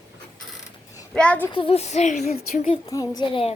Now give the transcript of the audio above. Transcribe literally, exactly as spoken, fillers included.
Birazcık uzun sürebilir çünkü tencereye.